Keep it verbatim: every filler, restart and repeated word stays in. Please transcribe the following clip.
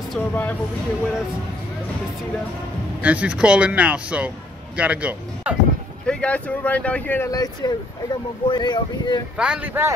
To arrive over here with us, you can see them. And she's calling now, so gotta go. Hey guys, so we're right now here in L A. I got my boy over here. Finally back.